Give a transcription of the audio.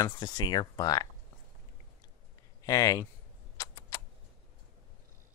To see your butt. Hey.